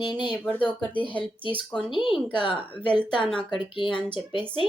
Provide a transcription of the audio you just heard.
నేనే ఎవరిదో ఒకరిది హెల్ప్ తీసుకొని ఇంకా వెళ్తాను అక్కడికి అని చెప్పేసి.